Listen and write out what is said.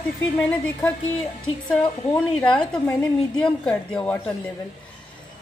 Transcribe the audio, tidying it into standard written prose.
फिर मैंने देखा कि ठीक से हो नहीं रहा है तो मैंने मीडियम कर दिया वाटर लेवल।